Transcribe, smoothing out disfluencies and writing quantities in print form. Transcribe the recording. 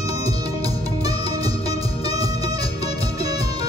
(no speech)